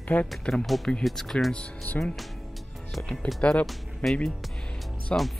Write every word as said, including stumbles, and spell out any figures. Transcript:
Pack that I'm hoping hits clearance soon, so I can pick that up maybe. Some.